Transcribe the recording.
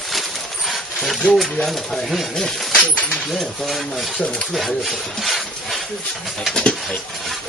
上手やるの大変やね。ね、そのまま来たのすぐ入るから。はい。はい。